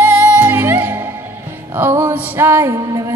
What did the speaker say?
Oh, shine.